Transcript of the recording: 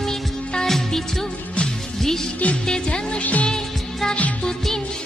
তার পিছু, দৃষ্টিতে যেন সে রাসপুতিন।